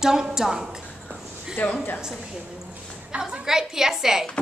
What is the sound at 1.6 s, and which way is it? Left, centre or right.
Speech, left.